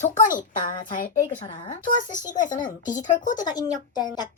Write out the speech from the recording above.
조건이 있다. 잘 읽으셔라. 투어스 시그에서는 디지털 코드가 입력된 약